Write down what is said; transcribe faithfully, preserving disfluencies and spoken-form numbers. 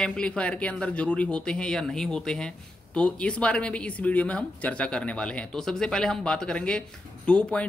Amplifier के अंदर जरूरी होते हैं या नहीं होते हैं, तो इस बारे में भी इस वीडियो में हम चर्चा करने वाले हैं। तो सबसे पहले हम बात करेंगे टू पॉइंट।